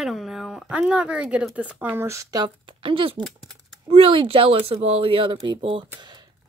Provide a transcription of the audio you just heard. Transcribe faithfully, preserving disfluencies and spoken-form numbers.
I don't know. I'm not very good at this armor stuff. I'm just really jealous of all the other people.